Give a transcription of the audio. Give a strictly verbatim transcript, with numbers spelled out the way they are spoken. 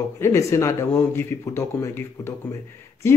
Then they say now they won't give people document, give people document. If